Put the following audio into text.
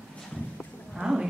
Ah, we